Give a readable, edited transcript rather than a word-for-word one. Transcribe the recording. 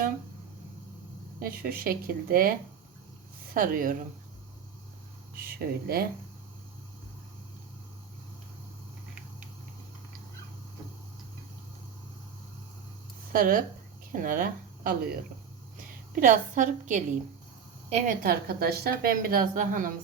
Ve şu şekilde sarıyorum. Şöyle. Sarıp kenara alıyorum. Biraz sarıp geleyim. Evet arkadaşlar, ben biraz lahanamı